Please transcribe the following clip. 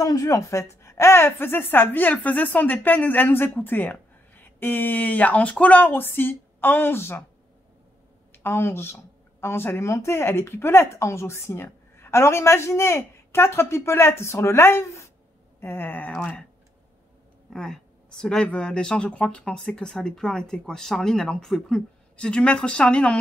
En fait. Elle faisait sa vie, elle faisait son DP, elle nous écoutait. Et il y a Ange Color aussi. Ange. Ange. Ange, elle est montée, elle est pipelette, Ange aussi. Alors imaginez, 4 pipelettes sur le live. Ouais. Ouais. Ce live, les gens, je crois qu'ils pensaient que ça allait plus arrêter, quoi. Charline, elle en pouvait plus. J'ai dû mettre Charline en